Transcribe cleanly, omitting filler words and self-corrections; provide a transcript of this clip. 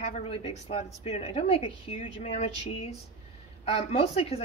Have a really big slotted spoon. I don't make a huge amount of cheese, mostly because